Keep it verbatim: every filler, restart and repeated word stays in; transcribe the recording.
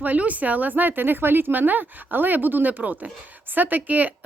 Хвалюся, але, знаєте, не хваліть мене, але я буду не проти. Все-таки.